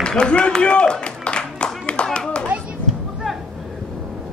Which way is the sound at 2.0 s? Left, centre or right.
Left.